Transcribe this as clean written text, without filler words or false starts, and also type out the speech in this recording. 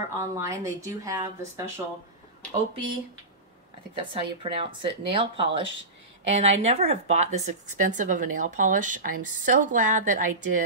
Online, they do have the special OPI, I think that's how you pronounce it, nail polish. And I never have bought this expensive of a nail polish. I'm so glad that I did.